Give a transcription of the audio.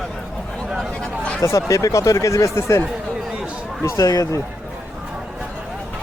চাচা, পেঁপে কত করে কেজি বেচতেছেন? 20 টাকা কেজি।